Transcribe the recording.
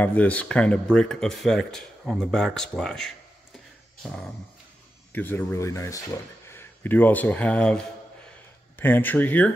Have this kind of brick effect on the backsplash. Gives it a really nice look. We do also have pantry here.